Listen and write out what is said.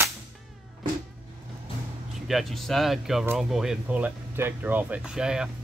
You got your side cover on, go ahead and pull that protector off that shaft.